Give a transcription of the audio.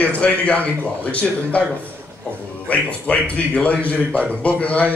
Trainen gang ik kwaad. Ik zit een dag of een week of 2, 3 geleden zit ik bij de bokkerij.